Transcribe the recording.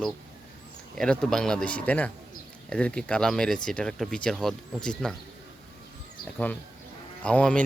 এরা তো বাংলাদেশি, তাই না? এদেরকে কারা মেরেছে এটার একটা বিচার হওয়া উচিত না? এখন আওয়ামী।